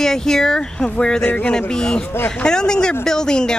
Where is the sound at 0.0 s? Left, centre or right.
Centre.